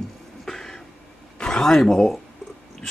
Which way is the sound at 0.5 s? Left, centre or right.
Centre.